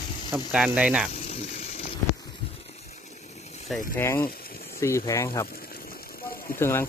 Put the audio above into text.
ทำการไดน้ำ ใส่แผงสี่แผงครับ อยู่เทิงหลัง